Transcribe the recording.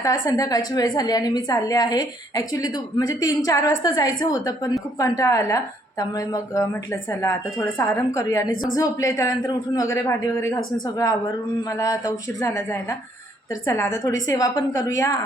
आता संध्याकाळची वेळ झाली आणि मी चालले आहे. ॲक्च्युली म्हणजे 3-4 वाजता जायचं होतं, पण खूप कंटाळा आला, त्यामुळे मग म्हटलं चला आता थोडंसं आराम करूया. आणि झोपले, त्यानंतर उठून वगैरे भांडी वगैरे घासून सगळं आवरून मला आता उशीर झाला जायला. तर चला आता थोडी सेवा पण करूया.